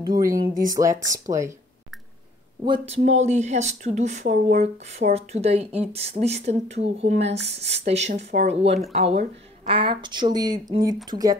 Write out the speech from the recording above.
During this Let's Play. What Molly has to do for work for today is listen to Romance Station for 1 hour. I actually need to get